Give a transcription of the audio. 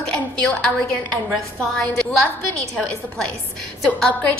And feel elegant and refined. Love Bonito is the place. So upgrade